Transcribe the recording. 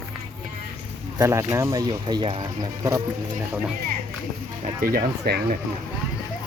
ตลาดน้ำอโยธยานะครับนี้นะครับนะ อาจจะย้อนแสงหน่อยนะ